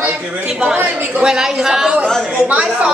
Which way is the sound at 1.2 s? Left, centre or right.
Centre.